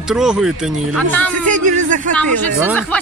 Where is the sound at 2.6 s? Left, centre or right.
Centre.